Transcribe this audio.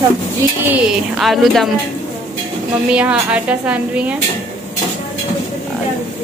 सब्जी आलू दम। मम्मी यहाँ आटा सान रही हैं।